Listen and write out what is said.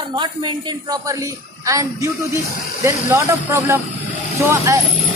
Not maintained properly, and due to this there is lot of problem. So.